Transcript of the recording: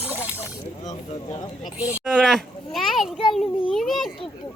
ഞാൻ എനിക്കൊരു മീനെ കിട്ടും.